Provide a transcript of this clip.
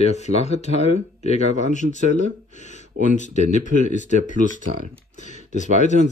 Der flache Teil der galvanischen Zelle und der Nippel ist der Plusteil. Des Weiteren